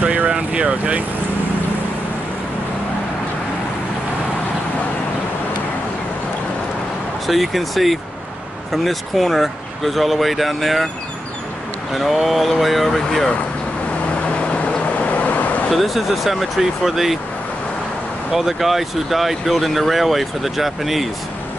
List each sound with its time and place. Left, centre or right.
0.0 s vehicle: right
0.3 s speech: right
7.2 s speech: centre
11.9 s speech: centre
14.2 s vehicle: left
15.7 s speech: centre
18.3 s speech: centre